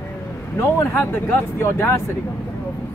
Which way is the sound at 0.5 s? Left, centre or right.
Left.